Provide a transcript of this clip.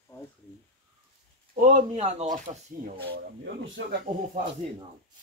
Faz frio. Ô, minha Nossa Senhora, eu não sei o que é que eu vou fazer, não.